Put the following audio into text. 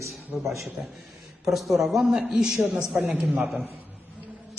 Ви бачите, простора ванна і ще одна спальна кімната.